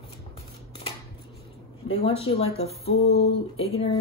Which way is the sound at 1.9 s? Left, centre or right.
Left.